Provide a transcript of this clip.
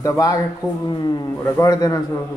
दबा के खूब रगड़ देना।